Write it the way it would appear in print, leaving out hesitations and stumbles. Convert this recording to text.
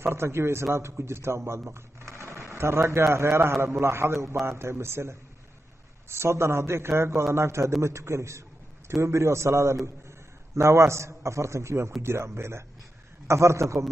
Afartankiiba islaamta ku jirtaa unbaad maqli. Tan ragga reeraha le mulaaxaday u baahan tahay. Masalan 30 hadday kaga go'da naagtu haddama tukanayso 10 beri oo salaada naawaas 40kii baan ku jira ambeela 40-ka.